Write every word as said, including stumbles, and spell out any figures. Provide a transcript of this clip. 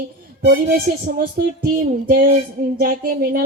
পরিবেশের সমস্ত টিম, যাকে মৃণাল।